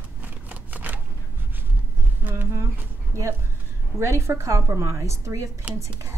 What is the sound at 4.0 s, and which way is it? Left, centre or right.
Speech, right.